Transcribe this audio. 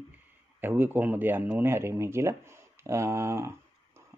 ඇහුවේ කොහොමද යන්න ඕනේ හරි මේ කියලා.